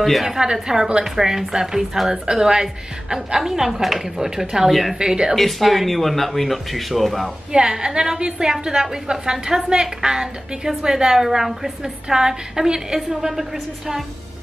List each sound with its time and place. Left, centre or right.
0.4 s a woman's voice: right
4.6 s speech: centre
4.9 s a woman's voice: right
5.3 s speech: centre
7.5 s a woman's voice: right